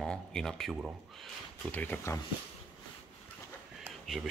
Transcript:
I na pióro. Tutaj taka, żeby